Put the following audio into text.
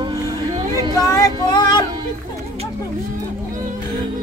ʻIkai ko ʻalu.